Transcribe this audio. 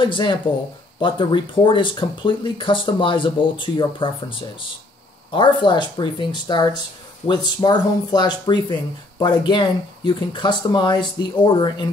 Example, but the report is completely customizable to your preferences. Our flash briefing starts with Smarthome Flash Briefing, but again, you can customize the order in